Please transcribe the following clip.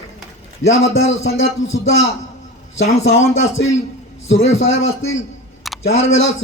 या मतदारसंघातून सुद्धा श्याम सावंत असतील, सुरेश साहेब असतील, चार वेळा.